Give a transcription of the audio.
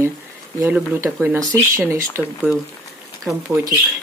Я люблю такой насыщенный, чтобы был компотик.